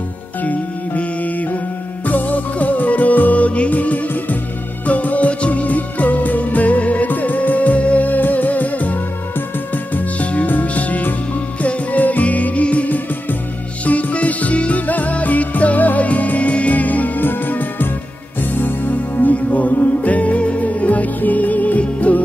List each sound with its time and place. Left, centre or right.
0.4 s music: left
9.9 s music: left